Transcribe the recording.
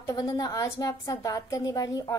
वंदना आज मैं आपके साथ बात करने वाली हूँ।